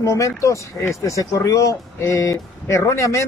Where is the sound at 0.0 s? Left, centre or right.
Left.